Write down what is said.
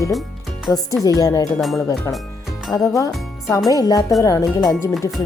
Rest ചെയ്യാനായിട്ട് നമ്മൾ വെക്കണം. അഥവാ സമയമില്ലാത്തവരാണെങ്കിൽ 5 മിനിറ്റ്.